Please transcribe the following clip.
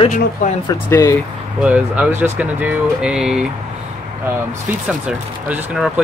Original plan for today was I was just gonna do a speed sensor. I was just gonna replace